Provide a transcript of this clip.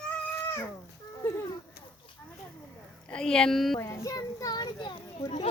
എന്ത്?